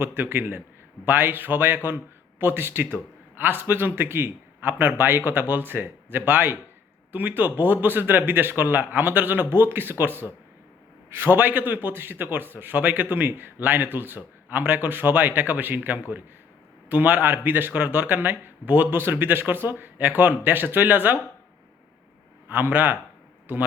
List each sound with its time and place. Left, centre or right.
0.0 s a man's voice: right
22.4 s a man's voice: right